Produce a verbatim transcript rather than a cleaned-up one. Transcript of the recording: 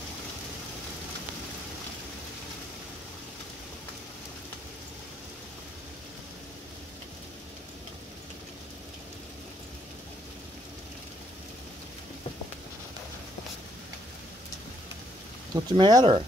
What's the matter?